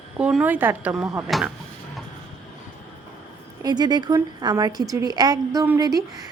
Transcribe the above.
কোনোই তারতম্য হবে না। এই যে দেখুন, আমার খিচুড়ি একদম রেডি।